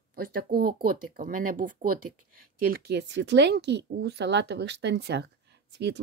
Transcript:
Ось такого котика. У мене був котик тільки світленький у салатових штанцях.